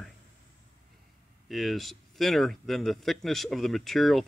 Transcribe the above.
Is thinner than the thickness of the material.